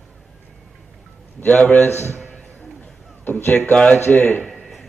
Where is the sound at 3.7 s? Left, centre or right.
Left.